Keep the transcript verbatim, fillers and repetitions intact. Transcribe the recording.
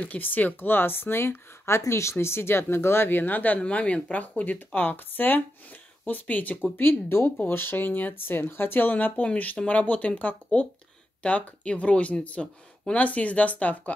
Все классные, отлично сидят на голове. На данный момент проходит акция. Успейте купить до повышения цен. Хотела напомнить, что мы работаем как опт, так и в розницу. У нас есть доставка.